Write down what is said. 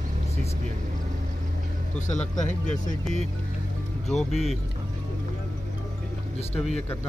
Seize किया गया। तो उससे लगता है जैसे कि जो भी जिसने भी ये करना।